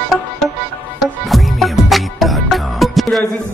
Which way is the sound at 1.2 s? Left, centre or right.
Centre.